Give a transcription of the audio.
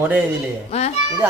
ஒரே இதுலயே. இது.